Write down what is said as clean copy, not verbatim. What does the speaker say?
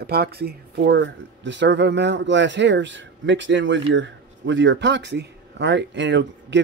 Epoxy for the servo mount. Glass hairs mixed in with your epoxy, all right, and it'll give